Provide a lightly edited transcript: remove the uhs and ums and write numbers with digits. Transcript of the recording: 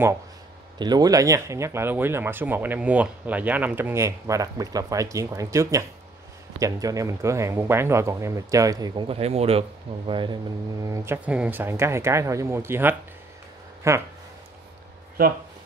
1 thì lưu ý lại nha, em nhắc lại lưu ý là mã số 1 anh em mua là giá 500.000 và đặc biệt là phải chuyển khoản trước nha, dành cho anh em mình cửa hàng buôn bán thôi, còn anh em mình chơi thì cũng có thể mua được. Về thì mình chắc xài cái hai cái thôi chứ mua chi hết ha. Rồi.